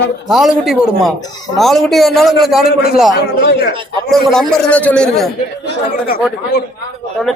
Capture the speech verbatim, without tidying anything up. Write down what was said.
நாலு குட்டி போடுமா? நாலு குட்டி வேணாலும் உங்களை கான்டாக்ட் பண்ணிக்கலாம். அப்புறம் உங்க நம்பர் இருந்தா சொல்லிருங்க.